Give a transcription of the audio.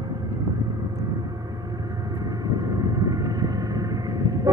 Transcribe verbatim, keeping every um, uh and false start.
(no speech)